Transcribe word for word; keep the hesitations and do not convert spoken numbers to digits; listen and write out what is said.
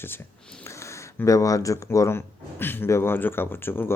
এসেছে। ব্যবহার্য গরম ব্যবহার্য কাপড় চোপড়।